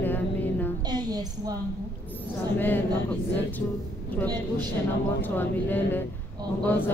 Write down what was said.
Amina. Ee Yesu wangu, Samehe dhambi zetu, tuepushe na moto wa milele, ongoza.